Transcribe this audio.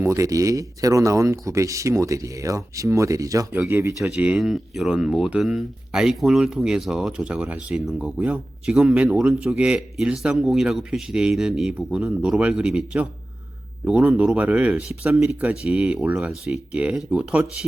모델이 새로 나온 900C 모델이에요. 신모델이죠. 여기에 비춰진 이런 모든 아이콘을 통해서 조작을 할 수 있는 거고요. 지금 맨 오른쪽에 130이라고 표시되어 있는 이 부분은 노루발 그림 있죠? 요거는 노루발을 13mm까지 올라갈 수 있게 요 터치.